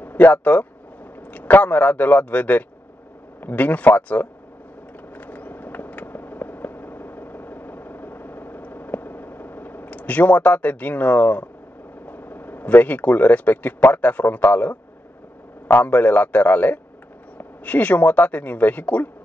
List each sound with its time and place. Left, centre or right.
0.0 s speech: left
5.1 s a sound: left
12.1 s speech: left